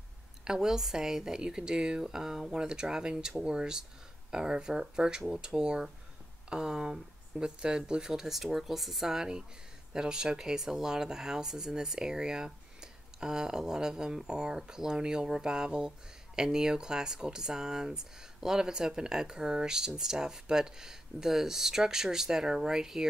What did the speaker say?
I will say that you can do one of the driving tours or a virtual tour with the Bluefield Historical Society that'll showcase a lot of the houses in this area. A lot of them are colonial revival and neoclassical designs. A lot of it's open Oakhurst and stuff, but the structures that are right here.